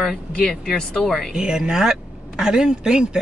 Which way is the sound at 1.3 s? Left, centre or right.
Centre.